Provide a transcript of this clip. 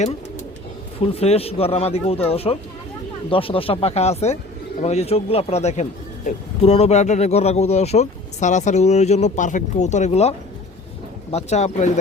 Full fresh গররা মাদি কবুতর দর্শক, 10টা 10টা পাখা আছে। এবং এই যে চোখগুলো আপনারা দেখেন, পুরোনো ব্র্যান্ডের গররা কবুতর দর্শক, সারাসারি উড়ের জন্য পারফেক্ট কবুতর এগুলো। বাচ্চা আপনারা।